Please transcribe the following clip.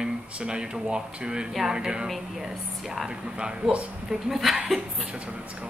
So now you have to walk to it if you want to go. Vic Mathias, yeah. Vic Mathias. Well, Vic Mathias. That's what it's called.